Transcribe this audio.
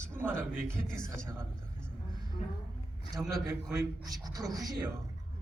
10분마다 위에 KTX가 지나갑니다. 그래서 전부 다 거의 99% 후시예요.